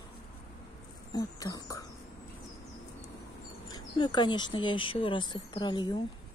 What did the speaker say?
Вот так. Ну и, конечно, я еще раз их пролью.